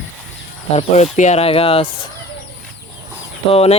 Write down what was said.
তারপরে পেয়ারা গাছ, তো অনেক।